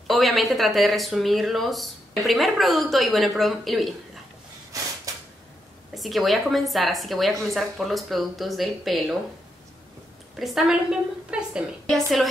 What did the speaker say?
Obviamente traté de resumirlos. El primer producto y bueno, así que voy a comenzar por los productos del pelo. Préstamelos, mi amor, présteme. Ya se los